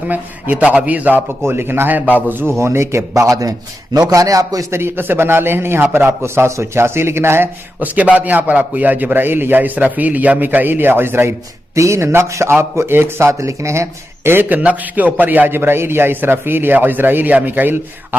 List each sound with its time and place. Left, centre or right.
0.1 s a man's voice: right
1.4 s a man's voice: right
2.5 s a man's voice: right
4.6 s a man's voice: right
7.8 s a man's voice: right
11.7 s speech: right
13.3 s speech: right
14.4 s a man's voice: right